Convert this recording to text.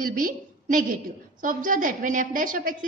Will be negative. So observe that when f dash of x